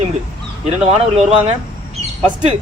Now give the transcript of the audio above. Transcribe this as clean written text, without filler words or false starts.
முடியாது. இரண்டு மாணவர்கள் வருவாங்க. ஃபர்ஸ்ட்